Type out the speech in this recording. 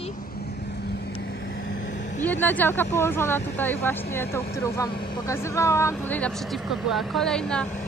Jedna działka położona tutaj właśnie, tą, którą Wam pokazywałam. Tutaj naprzeciwko była kolejna.